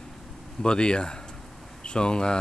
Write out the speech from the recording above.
Bo día, son.